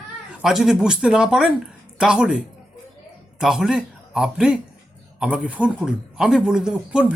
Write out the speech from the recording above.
আর যদি বুঝতে না পারেন তাহলে আপনি আমাকে ফোন করুন, আমি বলে দেবো কোন।